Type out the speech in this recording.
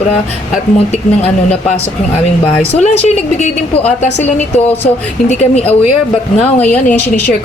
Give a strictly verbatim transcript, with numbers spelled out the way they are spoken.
At muntik ng ano napasok yung aming bahay. So last year nagbigay din po ata sila nito. So hindi kami aware, but now ngayon ayan, sinishare.